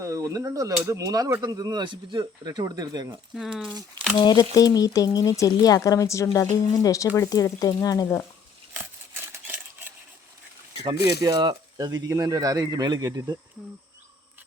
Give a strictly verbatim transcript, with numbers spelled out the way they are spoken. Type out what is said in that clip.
ഒന്നും രണ്ടും അല്ല, ഇത് മൂന്നാല് വട്ടം തിന്ന് നശിപ്പിച്ച് രക്ഷപ്പെടുത്തിയെടുത്ത തേങ്ങ. നേരത്തെയും ഈ തെങ്ങിനെ ചെല്ലി ആക്രമിച്ചിട്ടുണ്ട്. അതിൽ നിന്നും രക്ഷപ്പെടുത്തിയെടുത്ത തെങ്ങാണിത്. കമ്പി കയറ്റി ആ അതിരിക്കുന്നതിന്റെ ഒരു അര ഇഞ്ച് മേളിൽ കയറ്റിയിട്ട്.